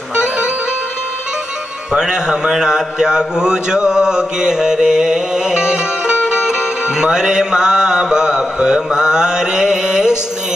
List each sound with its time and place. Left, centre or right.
0.1 s music: centre
1.9 s mantra: centre